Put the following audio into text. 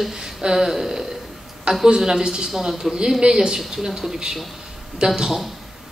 à cause de l'investissement d'un pommier, mais il y a surtout l'introduction d'intrants.